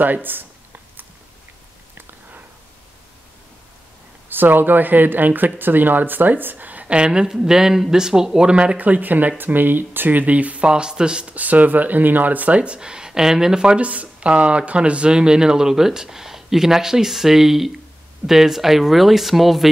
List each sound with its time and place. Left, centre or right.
0.0 s speech: right
4.3 s speech: right
7.0 s speech: centre
8.7 s speech: right; by 11.3 s centre
11.3 s speech: right; by 19.7 s centre